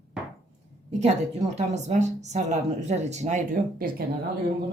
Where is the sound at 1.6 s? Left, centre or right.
Right.